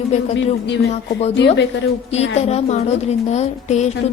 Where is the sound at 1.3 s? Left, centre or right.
Left.